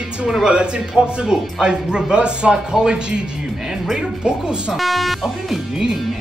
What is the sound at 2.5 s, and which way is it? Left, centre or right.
Speech, right.